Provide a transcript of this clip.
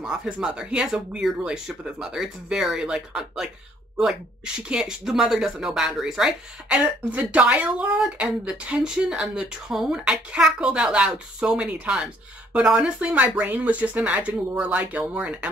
Off, his mother. He has a weird relationship with his mother. It's very like she can't, the mother doesn't know boundaries, right? And the dialogue and the tension and the tone, I cackled out loud so many times. But honestly, my brain was just imagining Lorelai Gilmore and